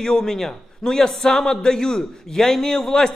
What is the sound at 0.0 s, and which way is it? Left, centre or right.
A man's voice, centre.